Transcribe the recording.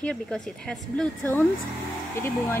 Here because it has blue tones. Jadi bunga.